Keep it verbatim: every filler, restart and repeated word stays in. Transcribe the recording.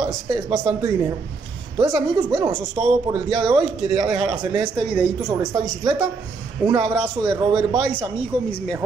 Es bastante dinero. Entonces, amigos, bueno, eso es todo por el día de hoy. Quería dejar, hacerles este videito sobre esta bicicleta. Un abrazo de Robert Bikes, amigo, mis mejores.